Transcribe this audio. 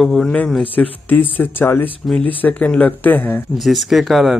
होने में सिर्फ 30 से 40 मिली सेकेंड लगते हैं, जिसके कारण